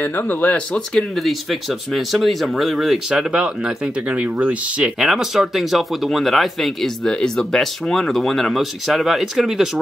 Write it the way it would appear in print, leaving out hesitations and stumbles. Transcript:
And nonetheless, let's get into these fix-ups, man. Some of these I'm really, really excited about, and I think they're going to be really sick. And I'm going to start things off with the one that I think is the best one, or the one that I'm most excited about. It's going to be this